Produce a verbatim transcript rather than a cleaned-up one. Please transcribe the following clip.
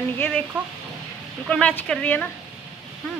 ये देखो बिल्कुल मैच कर रही है ना।